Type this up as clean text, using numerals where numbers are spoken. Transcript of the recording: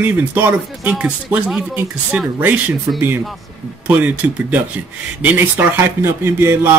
Even thought of, wasn't even in consideration for being put into production. Then they start hyping up NBA Live.